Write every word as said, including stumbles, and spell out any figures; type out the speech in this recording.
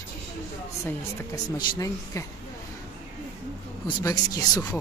Все є таке смачненьке. Узбекські.